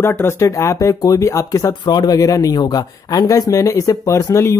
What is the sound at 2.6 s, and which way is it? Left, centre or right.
Speech, left.